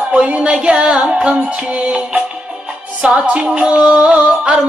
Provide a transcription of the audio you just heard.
O'ynagan qamchi, sochingni.